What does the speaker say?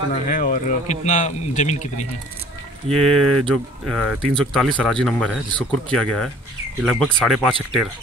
है और कितना जमीन कितनी है? ये जो 341 हराजी नंबर है जिसको कुर्क किया गया है, ये लगभग 5.5 हेक्टेयर।